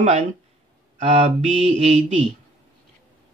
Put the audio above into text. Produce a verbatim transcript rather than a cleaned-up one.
Naman, uh, B A D.